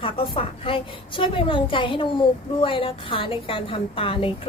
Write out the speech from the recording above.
ก็ฝากให้ช่วยเป็นกำลังใจให้น้องมุกด้วยนะคะ ในการทำตาในค